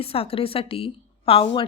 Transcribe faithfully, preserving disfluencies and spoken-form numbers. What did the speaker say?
साखरेसाठी पाव.